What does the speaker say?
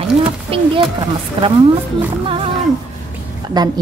Warnanya pink, dia kremes-kremes teman-teman. Dan